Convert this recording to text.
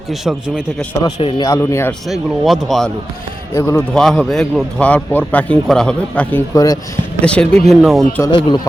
কৃষক জমি থেকে সরাসরি আলু নিয়ে আসছে। এগুলো অধোয়া আলু, এগুলো ধোয়া হবে, এগুলো ধোয়ার পর প্যাকিং করা হবে। প্যাকিং করে দেশের বিভিন্ন অঞ্চলে এগুলো।